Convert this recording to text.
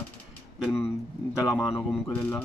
della mano comunque del,